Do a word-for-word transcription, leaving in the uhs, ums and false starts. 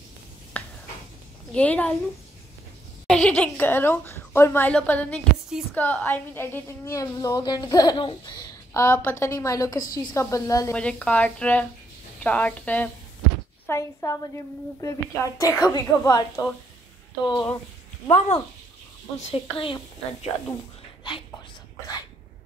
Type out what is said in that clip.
यही डाल दूँ। एडिटिंग कर रहा हूँ और माइलो पता नहीं किस चीज़ का, I mean editing नहीं है, व्लॉग एंड कर रहा हूँ। पता नहीं माइलो किस चीज़ का बदला ले, मुझे काट रहा है, चाट रहा है, सही सा मुझे मुंह पे भी चाटते कभी कभार। तो तो मामा उनसे कहें अपना जादू, लाइक और सब्सक्राइब।